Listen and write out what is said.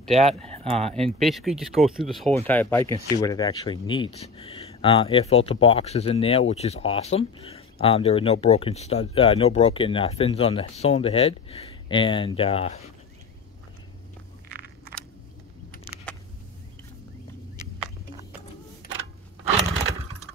That and basically just go through this whole entire bike and see what it actually needs. Air filter box is in there, which is awesome. There are no broken studs, no broken fins on the cylinder head, and